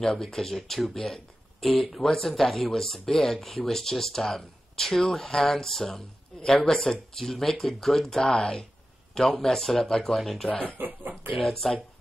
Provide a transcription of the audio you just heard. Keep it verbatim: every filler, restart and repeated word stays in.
No, because you're too big. It wasn't that he was big, he was just um, too handsome. Everybody said, you make a good guy, don't mess it up by going in drag. You know, it's like,